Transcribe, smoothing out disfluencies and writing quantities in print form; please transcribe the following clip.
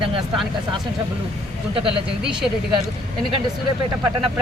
విధంగా స్థానిక శాసనసభ్యులు గుంటకండ్ల జగదీశ్వర్ రెడ్డి గారు, ఎందుకంటే సూర్యాపేట పట్టణ